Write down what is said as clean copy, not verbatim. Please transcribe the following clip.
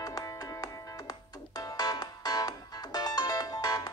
(no speech)